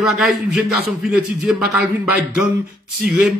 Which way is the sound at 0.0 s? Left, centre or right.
Centre.